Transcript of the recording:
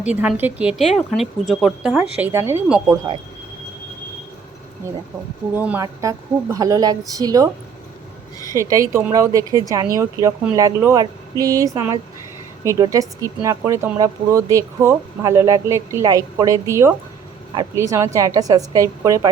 ধানকে কেটে ওখানে পুজো করতে হয়, সেই ধানেরই মকর হয়। এই দেখো পুরো মাঠটা খুব ভালো লাগছিল, সেটাই তোমরাও দেখে জানিও কীরকম লাগলো। আর প্লিজ আমার ভিডিওটা স্কিপ না করে তোমরা পুরো দেখো, ভালো লাগলে একটি লাইক করে দিও, আর প্লিজ আমার চ্যানেলটা সাবস্ক্রাইব করে।